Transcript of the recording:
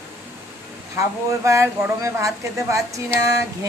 খাবো এবার, গরমে ভাত খেতে পারছি না।